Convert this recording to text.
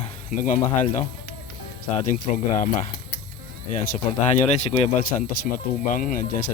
Nagmamahal, no, sa ating programa. Ayan, suportahan nyo rin si Kuya Val Santos Matubang nandiyan sa